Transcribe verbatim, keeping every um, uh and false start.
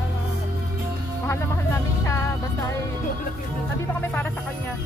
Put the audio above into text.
Mahal na mahal namin siya. Basta ay, nandito kami para sa kanya.